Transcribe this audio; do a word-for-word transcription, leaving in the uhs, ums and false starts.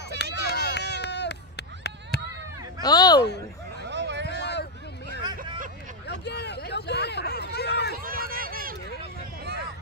Oh. Go get it. Go get it.